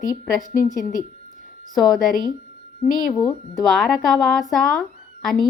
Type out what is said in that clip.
ప్రశ్నించింది. సోదరి, నీవు ద్వారకవాసా అని.